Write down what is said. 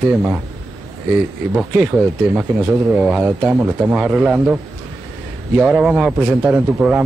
Temas, bosquejo de temas que nosotros adaptamos, lo estamos arreglando y ahora vamos a presentar en tu programa.